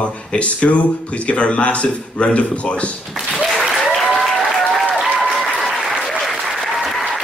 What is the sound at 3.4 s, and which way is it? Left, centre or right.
Applause, centre.